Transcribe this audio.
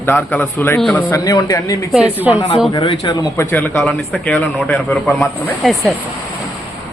Dark colours, light colours అన్ని ఉంటాయి. అన్ని మిక్స్ చేసి Pastels. నాకు ఒక 20 చీరలు, 30 చీరలు కావాలని ఇస్తే కేవలం 180 రూపాయలు మాత్రమే. Yes sir.